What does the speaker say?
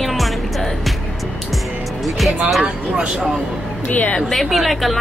In the morning because Yeah, when we came out, it was rush hour. Yeah, they be like a